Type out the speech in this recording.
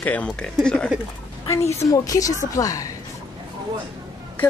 Okay, I'm okay. Sorry. I need some more kitchen supplies. For what?